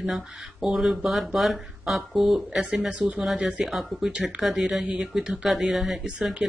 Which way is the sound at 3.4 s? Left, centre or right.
Centre.